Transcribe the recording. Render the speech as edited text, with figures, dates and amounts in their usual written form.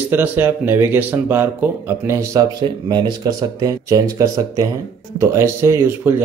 इस तरह से आप नेविगेशन बार को अपने हिसाब से मैनेज कर सकते हैं, चेंज कर सकते हैं। तो ऐसे यूजफुल।